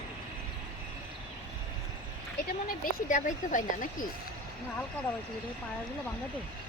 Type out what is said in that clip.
এটা মনে হয় বেশি ডাবাইতে হয় না নাকি? না, হালকা ডাবাইতে, এটা পায়াগুলো ভাঙা তো।